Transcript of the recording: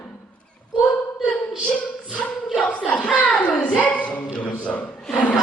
꽃등심 삼겹살. 하나, 둘, 셋. 삼겹살.